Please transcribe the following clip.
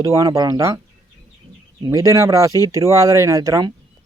பொதுவான பலன் தான். மிதுனம் ராசி, திருவாதிரை நட்சத்திரம்.